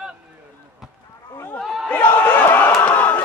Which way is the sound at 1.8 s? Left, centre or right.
Left.